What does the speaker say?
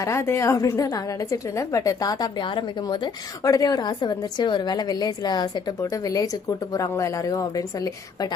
வராது அப்படின்னு தான் நான் நினச்சிட்டு இருந்தேன். பட் தாத்தா அப்படி ஆரம்பிக்கும் போது உடனே ஒரு ஆசை வந்துருச்சு, ஒரு வேளை வில்லேஜில் செட்டு போட்டு வில்லேஜுக்கு கூட்டு போகிறாங்களோ எல்லாரையும் அப்படின்னு சொல்லி. பட்